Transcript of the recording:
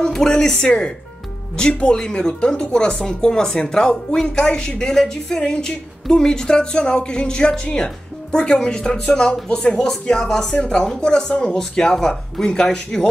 Por ele ser de polímero tanto o coração como a central, o encaixe dele é diferente do MIDI tradicional que a gente já tinha. Porque o MIDI tradicional, você rosqueava a central no coração, rosqueava o encaixe de